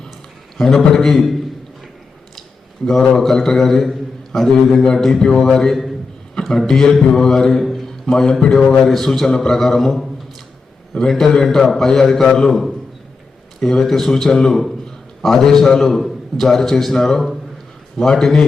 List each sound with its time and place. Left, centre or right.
0.5 s a man's voice: centre
3.0 s a man's voice: centre